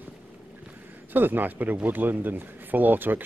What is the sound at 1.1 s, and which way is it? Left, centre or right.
Speech, right.